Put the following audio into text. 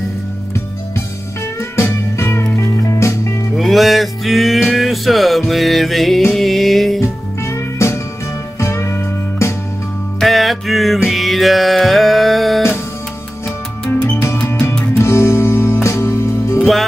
Let's do some living after we die.